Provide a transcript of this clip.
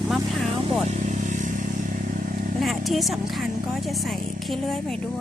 มะพร้าวบด และที่สำคัญก็จะใส่ขี้เลื่อยไปด้วย